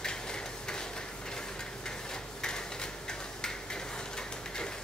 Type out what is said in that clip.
(no speech)